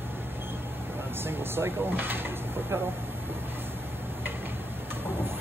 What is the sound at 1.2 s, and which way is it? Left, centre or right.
Speech, right.